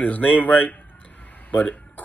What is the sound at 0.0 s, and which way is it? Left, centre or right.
Speech, left.